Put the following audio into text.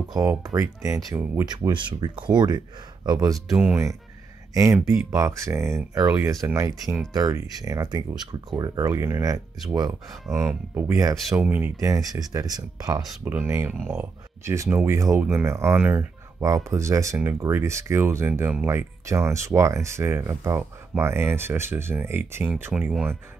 Called breakdancing, which was recorded of us doing and beatboxing early as the 1930s, and I think it was recorded earlier than that as well. But we have so many dances that it's impossible to name them all. Just know we hold them in honor while possessing the greatest skills in them, like John Swatton said about my ancestors in 1821.